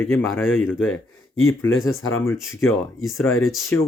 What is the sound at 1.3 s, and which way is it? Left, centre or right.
Speech, left.